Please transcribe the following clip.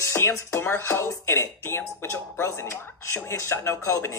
DMs with more hoes in it. DMs with your bros in it. Shoot his shot, no Kobe in it.